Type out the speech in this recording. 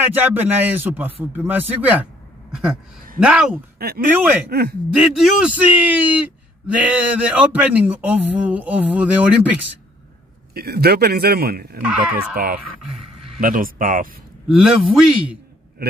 Chabe na Yesu pafupi masiku ya. Now, iwe, did you see the opening of the Olympics? The opening ceremony. That was powerful. That was powerful. Levui.